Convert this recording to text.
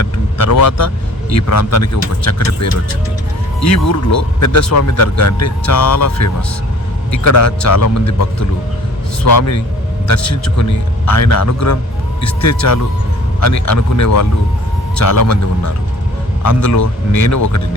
తర్వాత ఈ ప్రాంతానికి ఒక చక్కటి పేరు వచ్చింది. ఈ ఊరిలో పెద్ద స్వామి దర్గా అంటే చాలా ఫేమస్. ఇక్కడ చాలామంది భక్తులు స్వామిని దర్శించుకుని ఆయన అనుగ్రహం ఇస్తే చాలు అని అనుకునే వాళ్ళు చాలామంది ఉన్నారు. అందులో నేను ఒకటిని.